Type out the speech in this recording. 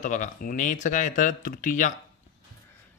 बघा, उणेचं काय तर तृतीया.